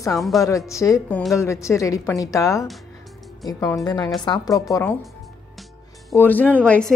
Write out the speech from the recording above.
சாம்பார் வச்சு பொங்கல் வச்சு ரெடி பண்ணிட்டா. இப்போ வந்து நாங்கள் சாப்பிட போகிறோம். ஒரிஜினல் வாய்ஸே.